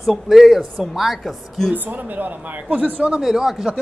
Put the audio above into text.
São players, são marcas que Posiciona melhor a marca. Posiciona melhor, que já tem.